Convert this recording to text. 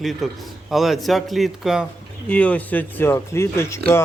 Кліток. Але ця клітка і ось ця кліточка.